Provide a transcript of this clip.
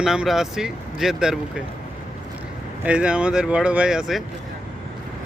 আমরা আছি জেদ্দার বুকে। এই যে আমাদের বড় ভাই আছে।